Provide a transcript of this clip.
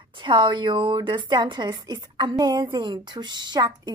Tell you the sentence is amazing to shock.